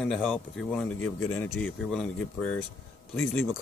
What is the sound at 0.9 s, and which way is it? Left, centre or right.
Speech, left.